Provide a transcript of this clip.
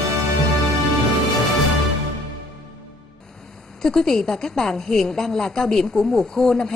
Thưa quý vị và các bạn, hiện đang là cao điểm của mùa khô năm.